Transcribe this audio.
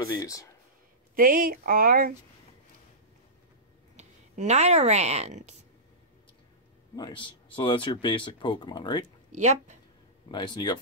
Are these? They are Nidorans. Nice. So that's your basic Pokemon, right? Yep. Nice. And you got